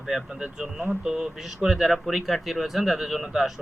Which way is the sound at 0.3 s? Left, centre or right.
Right.